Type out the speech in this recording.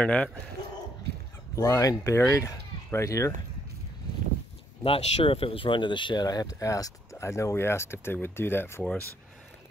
Internet line buried right here. Not sure if it was run to the shed. I have to ask. I know we asked if they would do that for us.